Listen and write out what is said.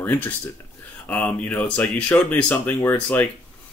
interested in. You know, it's like you showed me something where it's like,